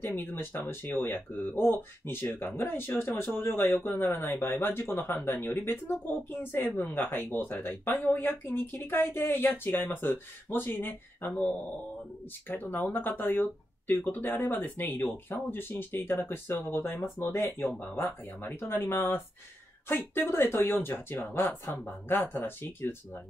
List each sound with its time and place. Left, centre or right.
0.0 s speech: left